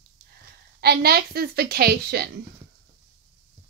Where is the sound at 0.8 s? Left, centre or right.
Right.